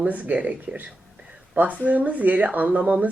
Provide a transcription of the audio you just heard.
Gerekir. Bastığımız yeri anlamamız.